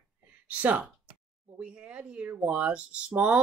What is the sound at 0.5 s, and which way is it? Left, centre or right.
Speech, right.